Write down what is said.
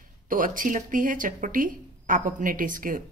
तो अच्छी लगती है चटपटी। आप अपने टेस्ट के।